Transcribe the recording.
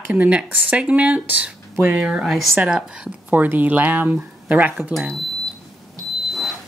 In the next segment where I set up for the lamb, the rack of lamb.